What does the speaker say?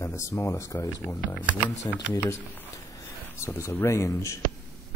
And the smallest guy is 191 centimeters. So there's a range.